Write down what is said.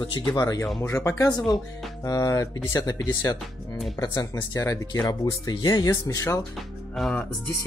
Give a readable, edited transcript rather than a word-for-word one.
Вот Че Гевару я вам уже показывал, 50 на 50 процентности арабики и робусты. Я ее смешал с